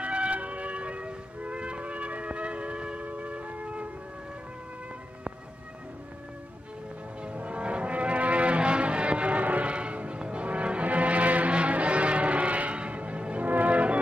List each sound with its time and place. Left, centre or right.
0.0 s music: right
3.0 s wind instrument: right
7.3 s music: right